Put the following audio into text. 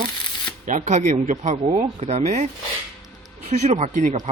약하게 용접하고, 그 다음에 수시로 바뀌니까.